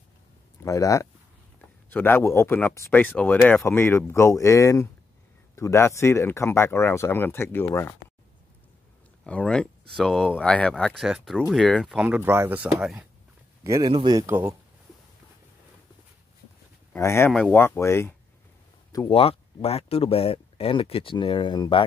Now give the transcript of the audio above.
Like that. So that will open up space over there for me to go in to that seat and come back around. So I'm going to take you around. All right, so I have access through here from the driver's side. Get in the vehicle. I have my walkway to walk back to the bed and the kitchen area and back.